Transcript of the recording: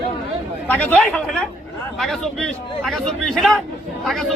টাকা জয় খাবে না, টাকা 24, টাকা 24, না টাকা।